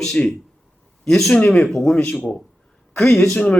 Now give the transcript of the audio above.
없이 예수님의 복음이시고 그 예수님을